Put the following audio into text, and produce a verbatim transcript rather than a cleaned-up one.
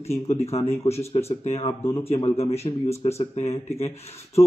Theme को दिखाने की कोशिश कर सकते हैं, आप दोनों की अमलगमेशन भी यूज़ कर सकते हैं, ठीक है। सो।